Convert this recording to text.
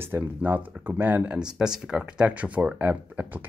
System did not recommend any specific architecture for application.